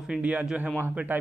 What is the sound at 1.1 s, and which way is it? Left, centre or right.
Speech, right.